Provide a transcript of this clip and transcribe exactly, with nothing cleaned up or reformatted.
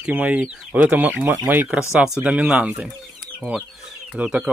Мои. Вот это мои красавцы-доминанты. Вот. Это вот такая.